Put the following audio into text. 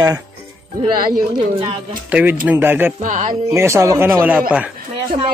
Layo yun. Tawid ng dagat. Maano May asawa ka na, wala pa? Sa may